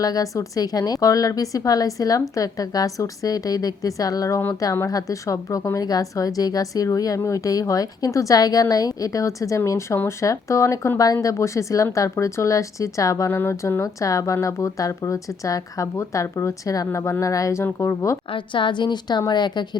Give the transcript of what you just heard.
গাছ উঠছে এখানে, করলার বেশি ফালাইছিলাম, তো একটা গাছ উঠছে, এটাই দেখতেছি। আল্লাহর রহমতে আমার হাতে সব রকমের গাছ হয়, যে গাছই রুই আমি ওইটাই হয়, কিন্তু জায়গা নাই, এটা হচ্ছে যে মেন সমস্যা। তো অনেকক্ষণ বারান্দায় বসেছিলাম, তারপরে চলে আসছি চা বানানোর জন্য। চা বানাবো, তারপর হচ্ছে চা খাবো, তারপর হচ্ছে রান্না বান্নার আয়োজন করব। আর চা জিনিসটা আমার একা খেতে